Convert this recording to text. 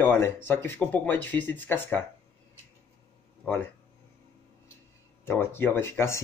Né? Só que fica um pouco mais difícil de descascar. Olha. Então aqui, ó, vai ficar assim.